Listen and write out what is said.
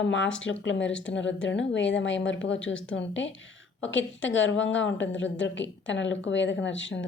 Mass లుక్లో మెరుస్తున్న రుద్రను వేద మైమరుపుగా చూస్తూ ఉంటే ఒక ఇంత గర్వంగా ఉంటుంది రుద్రకి తన లుక్ వేదకు నచ్చినందుకు.